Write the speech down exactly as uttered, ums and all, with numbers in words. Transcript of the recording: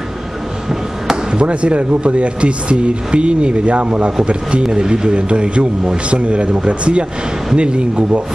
Buonasera dal gruppo degli artisti irpini, vediamo la copertina del libro di Antonio Chiummo, Il sogno della democrazia nell'incubo.